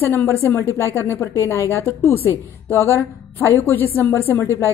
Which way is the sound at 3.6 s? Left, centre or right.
Left.